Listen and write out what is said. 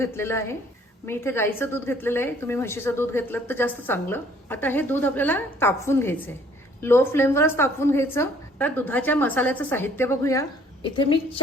घेतलेलं आहे. मी इथे गाईचं दूध घेतलेलं आहे, तुम्ही म्हशीचं दूध घेतलं तर जास्त चांगलं. आता हे दूध आपल्याला तापवून घ्यायचं आहे. लो फ्लेमवरच तापवून घ्यायचं. तर दुधाच्या मसाल्याचं साहित्य बघूया. इथे मी